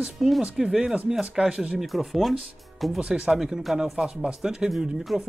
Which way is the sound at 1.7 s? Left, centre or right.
Centre.